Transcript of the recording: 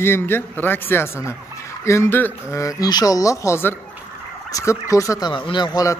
Yemga reaksiyasini. Endi inshaalloh hozir chiqib ko'rsataman. Uni ham holat.